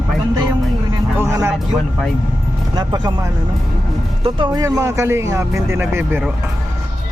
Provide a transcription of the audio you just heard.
Ganda yung remember. Oo nga, 1.5. Napakamahal, ano? Totoo yan, mga kalingap, hindi nagbibiro.